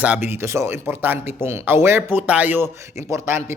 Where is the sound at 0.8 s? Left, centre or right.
Right.